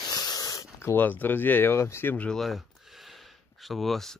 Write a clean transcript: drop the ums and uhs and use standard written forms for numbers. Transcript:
Класс, друзья, я вам всем желаю, чтобы у вас